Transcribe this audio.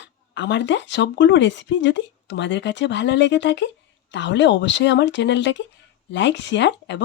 আমার দেয়া সবগুলো রেসিপি যদি তোমাদের কাছে ভালো লেগে থাকে তাহলে অবশ্যই আমার চ্যানেলটাকে লাইক, শেয়ার এবং